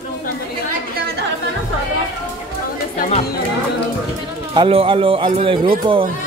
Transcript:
A lo del grupo.